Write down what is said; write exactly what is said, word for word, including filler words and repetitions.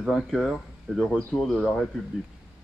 Vainqueurs et le retour de la République.